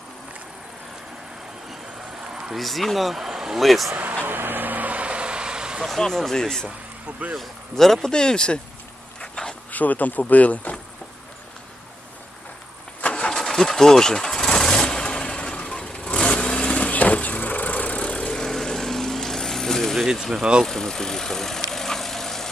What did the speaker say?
Резина лиса. Резина лиса. Побили. Зараз подивимося, що ви там побили. Тут теж. Замечательно. Туди вже геть з мигалками поїхали.